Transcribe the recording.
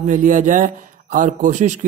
में लिया जाए और कोशिश की।